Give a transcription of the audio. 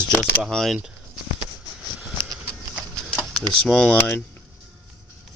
Just behind the small line.